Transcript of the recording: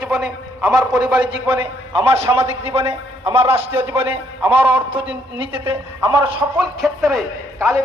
জীবনে, আমার পারিবারিক জীবনে, আমার সামাজিক জীবনে, আমার রাষ্ট্রীয় জীবনে, আমার অর্থনীতিতে, আমার সকল ক্ষেত্রে কালেমা।